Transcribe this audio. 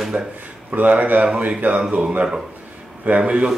പ്രധാന കാരണം എനിക്കതാണെന്ന് തോന്നുന്നു കേട്ടോ. ഫാമിലിയിലൊത്ത്.